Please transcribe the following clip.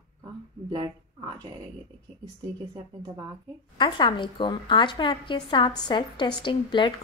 आपका ब्लड आ जाएगा। ये देखिए इस तरीके से आपने दबा के। अस्सलाम वालेकुम, आज मैं आपके साथ self testing blood.